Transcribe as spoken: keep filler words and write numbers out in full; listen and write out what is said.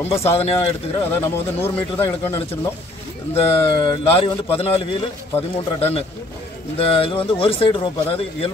ரொம்ப சாதனையாக எடுத்துக்கிறேன். அதாவது நம்ம வந்து நூறு மீட்டர் தான் இழுக்கணும்னு நினச்சிருந்தோம். இந்த லாரி வந்து பதினாலு வீலு, பதிமூன்றரை டன்னு. இந்த இது வந்து ஒரு சைடு ரோப், அதாவது.